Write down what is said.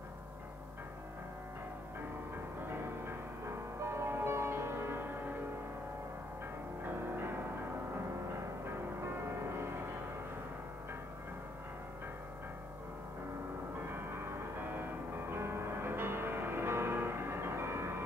(no speech)